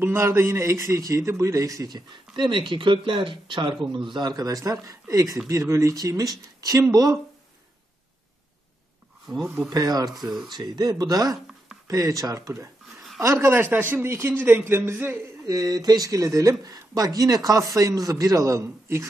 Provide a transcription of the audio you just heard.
Bunlar da yine eksi 2 idi. Bu eksi 2. Demek ki kökler çarpımımız da arkadaşlar eksi 1 bölü 2'ymiş. Kim bu? Bu P artı şeydi. Bu da P çarpı R. Arkadaşlar şimdi ikinci denklemimizi teşkil edelim. Bak yine katsayımızı 1 alalım. X.